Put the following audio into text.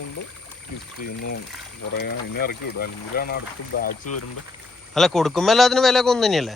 കൊണ്ട് ഗിഫ്റ്റ് ചെയ്യുന്നു. കുറേ ഇനി ഇറക്കി വിടും, അല്ലെങ്കിലാണ് അടുത്ത ബാച്ച് വരുമ്പോൾ. അല്ല, കൊടുക്കുമ്പോ എല്ലാത്തിനും വില ഒന്ന് തന്നെയല്ലേ?